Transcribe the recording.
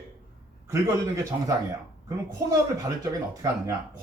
긁어주는 게 정상이에요. 그럼 코너를 바를 적에는 어떻게 하느냐?